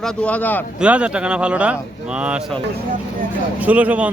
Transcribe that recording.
2000। 2000 টাকা না ভালোটা? মাশাআল্লাহ। 1650।